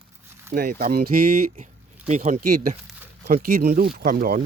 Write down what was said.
ในตำที่ มีคอนกรีตนะคอนกรีตมันดูดความร้อน